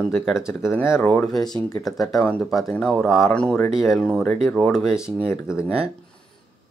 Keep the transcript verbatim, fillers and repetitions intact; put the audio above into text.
வந்து கிடச்சிருக்குதுங்க. Road facing கிட்டத்தட்ட வந்து பார்த்திங்கன்னா ஒரு அறநூறு அடி எழுநூறு அடி ரோடு ஃபேஸிங்கே இருக்குதுங்க.